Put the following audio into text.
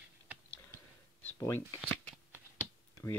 Spoink.